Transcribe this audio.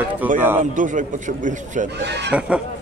Bo ja mam dużo i potrzebuję sprzedać.